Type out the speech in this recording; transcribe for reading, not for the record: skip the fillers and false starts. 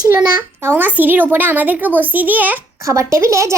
ছিল না, তাও মা সিঁড়ির ওপরে আমাদেরকে বসিয়ে দিয়ে খাবার টেবিলে।